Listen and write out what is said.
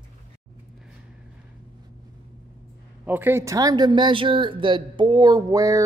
Okay, time to measure the bore wear